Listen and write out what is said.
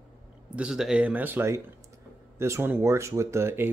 This is the AMS Lite. This one works with the A.